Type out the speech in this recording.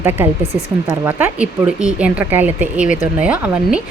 కలిపేసేసుకున్న తర్వాత ఇప్పుడు ఈ ఎండ్రకాయలు అయితే ఏవైతే ఉన్నాయో అవన్నీ